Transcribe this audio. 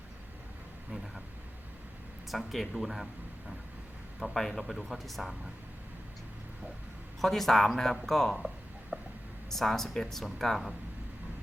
นี่นะครับ สังเกตดูนะครับ ต่อไปเราไปดูข้อที่ 3 ครับ ข้อที่ 3 นะครับก็ 31 ส่วน 9 ครับ